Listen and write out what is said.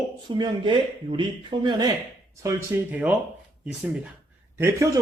수면계 유리 표면에 설치되어 있습니다.